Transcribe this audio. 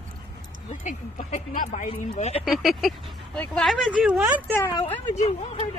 Like, not biting, but like, why would you want that? Why would you want her to?